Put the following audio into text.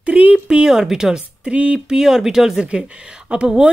3p orbitals, 3p orbitals இருக்குது. அப்போ.